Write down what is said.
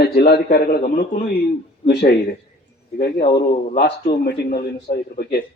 ಜಿಲ್ಲಾಧಿಕಾರಿಗಳ ಗಮನಕ್ಕೂ ಈ ವಿಷಯ ಇದೆ. ಹೀಗಾಗಿ ಅವರು ಲಾಸ್ಟ್ ಮೀಟಿಂಗ್ ನಲ್ಲಿ ಸಹ ಇದ್ರ ಬಗ್ಗೆ.